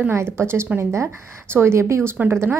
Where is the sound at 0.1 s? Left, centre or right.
Right.